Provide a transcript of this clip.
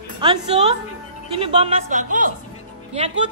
Ansu, तिमी बम्मास भएको? यहाँ को?